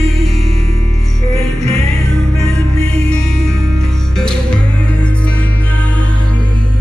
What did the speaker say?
Remember me, the words were not.